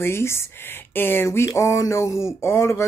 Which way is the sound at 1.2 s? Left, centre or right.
Left.